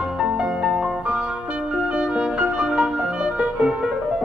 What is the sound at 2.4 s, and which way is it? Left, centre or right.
Music, centre.